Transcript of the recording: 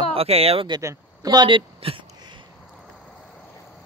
Okay, yeah, we're good then. Come on, dude.